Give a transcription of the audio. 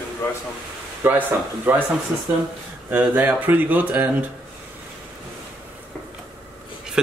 Dry sump. Dry sump system. They are pretty good and fit.